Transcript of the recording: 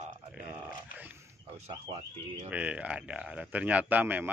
Ada. Nggak usah khawatir. Ada. Ternyata memang.